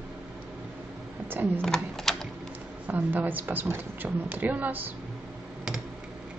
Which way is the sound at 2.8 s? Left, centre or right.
Right.